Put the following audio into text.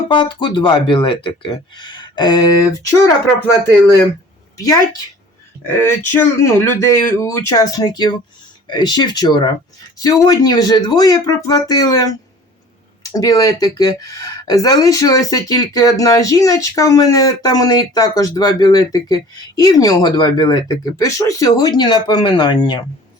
Випадку два білетики. Вчора проплатили 5 ну, людей, учасників, ще вчора. Сьогодні вже двоє проплатили білетики. Залишилася тільки одна жіночка в мене, там у неї також два білетики, і в нього два білетики. Пишу сьогодні напоминання.